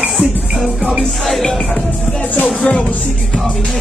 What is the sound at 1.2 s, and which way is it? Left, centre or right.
Speech, centre.